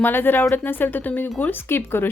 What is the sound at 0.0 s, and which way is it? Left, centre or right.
A woman's voice, left.